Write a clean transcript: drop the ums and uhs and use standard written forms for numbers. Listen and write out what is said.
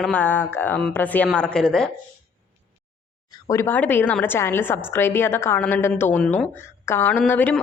Press ചെയ്യാൻ മറക്കരുത്. ഒരുപാട് പേര് നമ്മുടെ ചാനൽ സബ്സ്ക്രൈബ് ചെയ്യാതെ കാണുന്നുണ്ടെന്ന് തോന്നുന്നു. കാണുന്നവരും.